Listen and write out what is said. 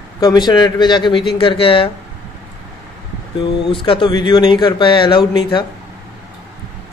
Commissionerate में जाके meeting करके आया, तो उसका तो वीडियो नहीं कर पाया, अलाउड नहीं था।